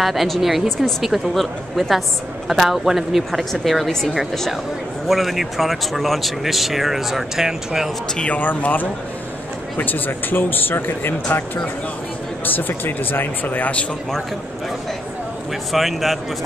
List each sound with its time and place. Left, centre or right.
0.0 s speech: centre
8.3 s speech: left
15.7 s speech: centre